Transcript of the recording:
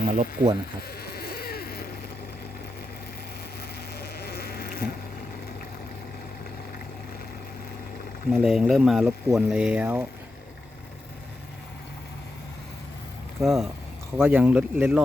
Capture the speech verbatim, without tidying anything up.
มารบกวนนะครับ แมลงเริ่มมารบกวนแล้ว ก็เขาก็ยังเล็ดลอด